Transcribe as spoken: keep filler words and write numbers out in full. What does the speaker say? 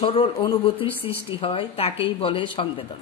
সরল অনুভূতির সৃষ্টি হয় তাকেই বলে সংবেদন।